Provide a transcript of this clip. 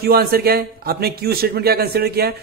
Q answer क्या है, आपने क्यू स्टेटमेंट क्या कंसिडर किया है?